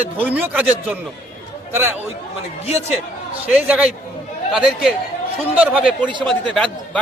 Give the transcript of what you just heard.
ধর্মীয় কাজের জন্য তারা ওই মানে গিয়েছে, সেই জায়গায় তাদেরকে সুন্দরভাবে পরিষেবা দিতে।